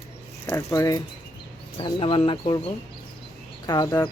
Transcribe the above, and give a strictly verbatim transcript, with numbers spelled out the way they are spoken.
তারপরে রান্না বান্না করব, খাওয়া দাওয়া।